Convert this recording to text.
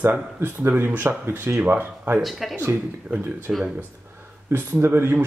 Sen üstünde böyle yumuşak bir şeyi var. Hayır, Çıkarayım mı? Şey, önce şeyden göster. Üstünde böyle yumuşak.